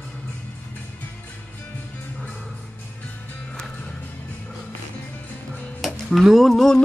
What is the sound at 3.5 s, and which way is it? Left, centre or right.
Music, centre.